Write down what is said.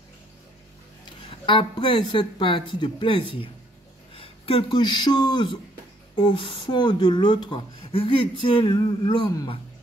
Après cette partie de plaisir, quelque chose au fond de l'autre retient l'homme.